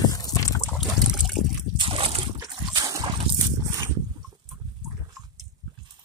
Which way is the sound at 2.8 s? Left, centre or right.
Centre.